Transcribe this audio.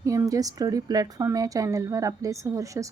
MJ study platform या चॅनलवर आपले सहर्ष.